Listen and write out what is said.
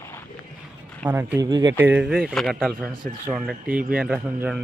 మనం టీవీ కట్టేది అయితే ఇక్కడ కట్టాలి ఫ్రెండ్స్. ఇది చూడండి, టీవీ అని రాసి చూడండి.